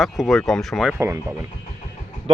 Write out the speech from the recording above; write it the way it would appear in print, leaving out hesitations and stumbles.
খুবই কম সময়ে ফলন পাবেন।